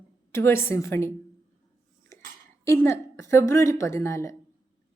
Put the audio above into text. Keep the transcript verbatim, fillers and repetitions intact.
Towards symphony. ഇന്ന് ഫെബ്രുവരി പതിനാല്.